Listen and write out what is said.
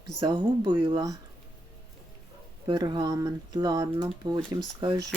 Загубила пергамент. Ладно, потім скажу.